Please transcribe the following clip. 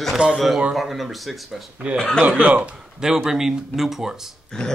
It's called the apartment number 6 special. Yeah, look, yo, they would bring me Newports.